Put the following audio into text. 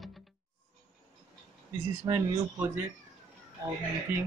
This is my new project of making.